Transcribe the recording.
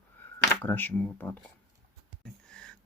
В кращому випадку.